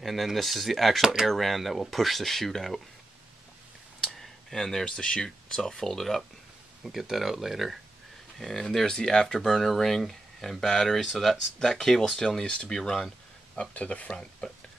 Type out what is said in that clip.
And then this is the actual air ram that will push the chute out. And there's the chute, it's all folded up. We'll get that out later. And there's the afterburner ring and battery, so that cable still needs to be run up to the front, but